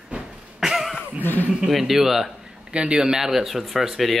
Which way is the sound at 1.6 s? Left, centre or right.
Centre.